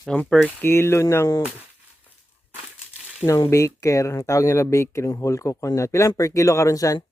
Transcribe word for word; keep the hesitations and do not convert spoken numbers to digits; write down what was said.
Ang per kilo ng ng baker, ang tawag nila baker, yung whole coconut. Pilang per kilo karon san?